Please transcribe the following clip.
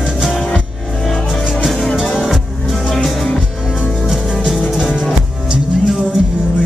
Didn't know you.